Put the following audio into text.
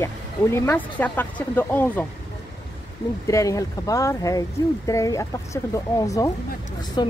و les masques c'est à partir de 11، من الدراري الكبار هادي، والدراري à partir de 11 خصهم.